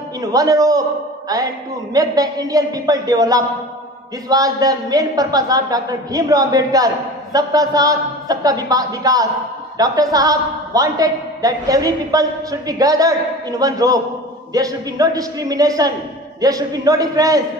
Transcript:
In one rope and to make the Indian people develop. This was the main purpose of Dr. Bhimrao Ambedkar. Sabka Saath, Sabka Vikas. Dr. Sahab wanted that every people should be gathered in one rope. There should be no discrimination. There should be no difference.